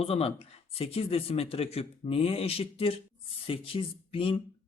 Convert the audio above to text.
O zaman 8 desimetre küp neye eşittir? 8000.